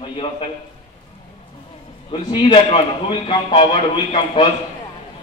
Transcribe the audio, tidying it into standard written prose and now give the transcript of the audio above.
By yourself. We'll see that one. Who will come forward, who will come first.